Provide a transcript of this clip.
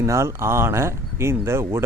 ஆன இந்த உடல்.